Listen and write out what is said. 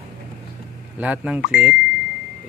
Lahat ng clip.